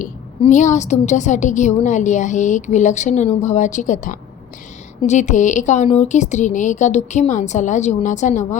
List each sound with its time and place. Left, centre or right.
0.0 s a woman's voice: left